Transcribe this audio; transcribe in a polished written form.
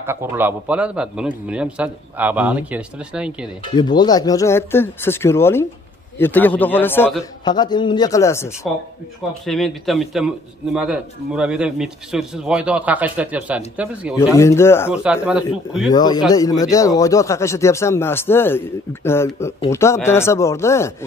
Quruqroq bo'lib qoladi. Buni ham sal ag'bag'ini kelishtirishlaring kerak. Yo'q, bo'ldi, Akmaljon aytdi, siz ko'rib oling. Ertaga xudo xolasa faqat endi bunday qilasiz. 3 qop sement bitta nimada murabbiyda metib siz voydod qayerqa ishlatyapsan deydi bizga. Yo'q, endi ko'rsatib mana suv quyib yo'q, endi ilmida voydod qayerqa ishlatyapsan emasda, o'rtoq bitta narsa borda.